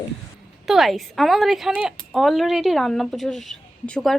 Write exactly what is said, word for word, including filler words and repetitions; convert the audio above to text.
তো গাইস, আমাদের এখানে অলরেডি রান্না পুজোর জোগাড়।